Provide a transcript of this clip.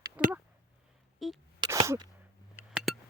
Dwa i trzy.